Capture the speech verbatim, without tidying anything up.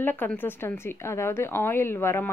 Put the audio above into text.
நல்ல கன்சிஸ்டன்சி, அதாவது ஆயில் வர.